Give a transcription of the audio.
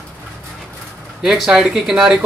एक साइड की किनारी को।